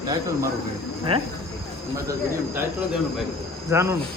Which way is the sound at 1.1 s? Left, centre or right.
Centre.